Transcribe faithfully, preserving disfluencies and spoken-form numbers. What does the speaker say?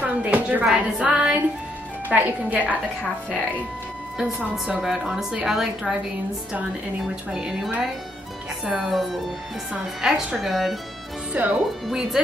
From Danger by Design that you can get at the cafe. It sounds so good. Honestly, I like dry beans done any which way anyway. Yeah. So this sounds extra good. So we did.